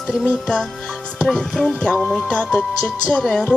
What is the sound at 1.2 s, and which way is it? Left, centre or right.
Speech, centre.